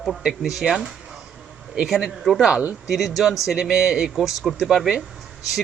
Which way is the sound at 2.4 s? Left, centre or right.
Centre.